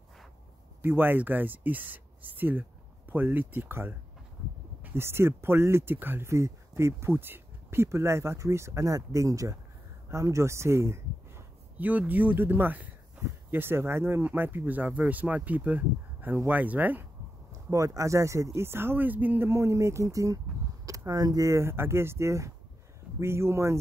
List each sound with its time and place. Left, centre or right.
0.8 s speech: right
11.8 s speech: right
17.6 s speech: right
21.5 s speech: right